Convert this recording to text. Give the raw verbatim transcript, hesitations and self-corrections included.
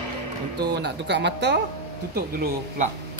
Untuk nak tukar mata, tutup dulu plug.